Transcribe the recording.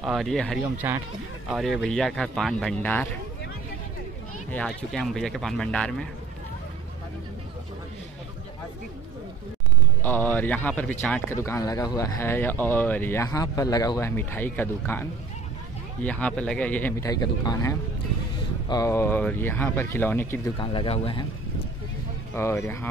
और ये हरिओम चाट और ये भैया का पान भंडार, ये आ चुके हैं हम भैया के पान भंडार में। और यहाँ पर भी चाट का दुकान लगा हुआ है और यहाँ पर लगा हुआ है मिठाई का दुकान, यहाँ पर लगा ये मिठाई का दुकान है। और यहाँ पर खिलौने की दुकान लगा हुआ है। और यहाँ।